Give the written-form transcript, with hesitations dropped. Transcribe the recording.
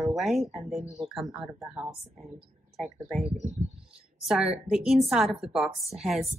Away, and then we will come out of the house and take the baby. So the inside of the box has